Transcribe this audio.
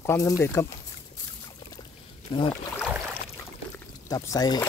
ความสำเร็จครับ นะครับ จับใส่